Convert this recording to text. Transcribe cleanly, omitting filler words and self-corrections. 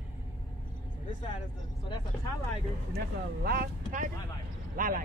So this side is the, so that's a Thai liger, and that's a live tiger? Liger.